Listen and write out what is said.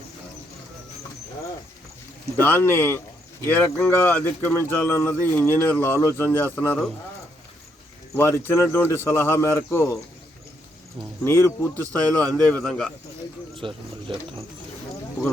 దాన్ని ఏ రకంగా అధిగమించాలన్నది ఇంజనీర్లు ఆలోచన చేస్తున్నారు. వారు ఇచ్చినటువంటి సలహా మేరకు నీరు పూర్తి స్థాయిలో అందే విధంగా సార్, మళ్ళీ చేస్తాను. ఒక